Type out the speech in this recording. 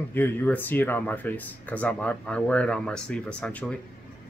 You would see it on my face because I wear it on my sleeve essentially.